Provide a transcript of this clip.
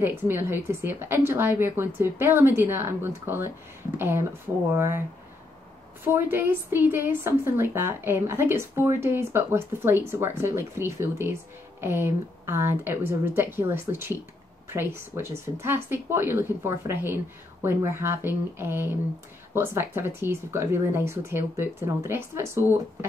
Correcting me on how to say it, but in July we are going to Benalmadena, I'm going to call it, for 4 days, 3 days, something like that. I think it's 4 days, but with the flights it works out like 3 full days. And it was a ridiculously cheap price, which is fantastic. What you're looking for for a hen when we're having lots of activities. We've got a really nice hotel booked and all the rest of it. So